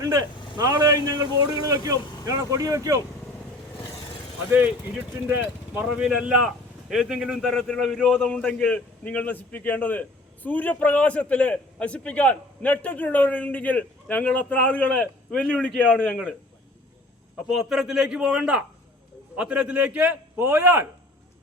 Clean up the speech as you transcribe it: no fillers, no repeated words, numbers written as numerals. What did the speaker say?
ഉണ്ട്. നാളെ ഞങ്ങൾ ബോർഡുകൾ വെക്കും, ഞങ്ങളുടെ കൊടി വെക്കും. അത് ഇരുട്ടിന്റെ മറവിലല്ല. ഏതെങ്കിലും തരത്തിലുള്ള വിരോധമുണ്ടെങ്കിൽ നിങ്ങൾ നശിപ്പിക്കേണ്ടത് സൂര്യപ്രകാശത്തിൽ നശിപ്പിക്കാൻ നെട്ടിട്ടുള്ളവരുണ്ടെങ്കിൽ ഞങ്ങൾ അത്ര ആളുകളെ വെല്ലുവിളിക്കുകയാണ് ഞങ്ങൾ. അപ്പോൾ അത്തരത്തിലേക്ക് പോകണ്ട. അത്തരത്തിലേക്ക് പോയാൽ.